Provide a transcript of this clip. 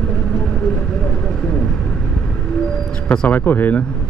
Acho que o pessoal vai correr, né?